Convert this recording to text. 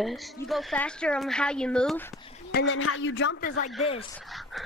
You go faster on how you move, and then how you jump is like this.